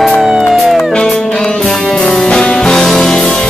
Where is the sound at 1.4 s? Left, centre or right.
Centre.